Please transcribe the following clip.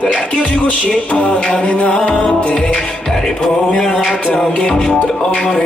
널 아껴주고 싶어. 너는 어때? 나를 보면 어떤 게 떠오르?